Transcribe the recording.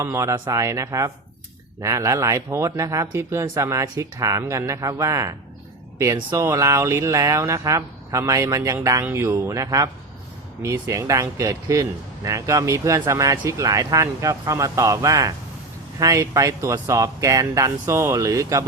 มอเตอร์ไซค์นะครับ นะหลายๆโพสต์นะครับที่เพื่อนสมาชิกถามกันนะครับว่า เปลี่ยนโซ่ราวลิ้นแล้วนะครับทำไมมันยังดังอยู่นะครับ มีเสียงดังเกิดขึ้นนะก็มีเพื่อนสมาชิกหลายท่านก็เข้ามาตอบว่า ให้ไปตรวจสอบแกนดันโซ่หรือกระ